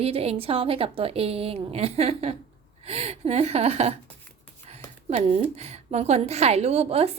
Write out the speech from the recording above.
ที่ตัวเองชอบให้กับตัวเอง นะคะ เหมือนบางคนถ่ายรูปเออ